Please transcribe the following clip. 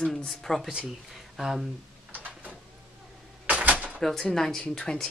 Property, built in 1920.